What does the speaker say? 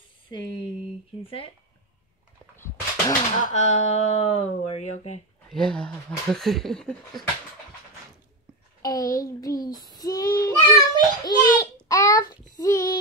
See, can you say it? Uh-oh, are you okay? Yeah. A, B, C, D, E, F, G.